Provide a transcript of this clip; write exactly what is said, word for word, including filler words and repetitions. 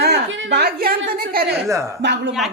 ಭಾಗ್ಯ ಅಂತಾನೆ ಕರೆ. ಅಲ್ಲ. ಮಗಳು.